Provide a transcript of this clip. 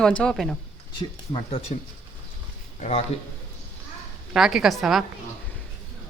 కొంచెం పోయినావు. చి మట్టి వచ్చింది రాఖీ. రాఖీకి వస్తావా?